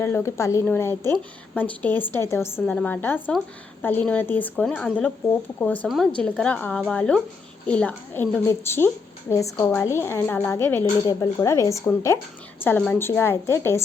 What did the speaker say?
లోకి పల్లి నూనె అయితే మంచి టేస్ట్ అయితే వస్తుందన్నమాట. సో పల్లి నూనె తీసుకొని అందులో పోపు కోసము జీలకర్ర, ఆవాలు, ఇలా ఎండుమిర్చి వేసుకోవాలి. అండ్ అలాగే వెల్లుల్లి రెబ్బలు కూడా వేసుకుంటే చాలా మంచిగా అయితే టేస్ట్.